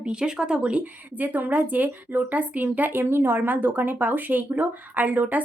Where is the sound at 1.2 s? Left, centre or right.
Right.